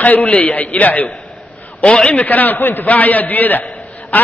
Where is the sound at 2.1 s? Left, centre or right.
Left.